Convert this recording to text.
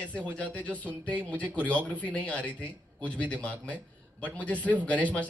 ऐसे हो जाते जो सुनते ही मुझे कोरियोग्राफी नहीं आ रही थी कुछ भी दिमाग में, बट मुझे सिर्फ गणेश मास्टर।